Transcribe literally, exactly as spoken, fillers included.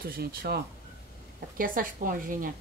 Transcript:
Gente, ó. É porque essa esponjinha.